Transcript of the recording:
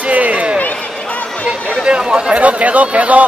계속 계속 계속.